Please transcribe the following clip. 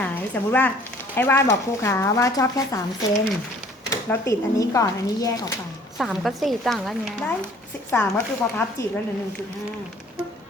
สมมุติว่าไอ้ว่านบอกครูขาว่าชอบแค่3เซนเราติดอันนี้ก่อนอันนี้แยกออกไป 3กับ4ต่างกันไง ได้3ก็คือพอพับจีบแล้วเหลือ1.5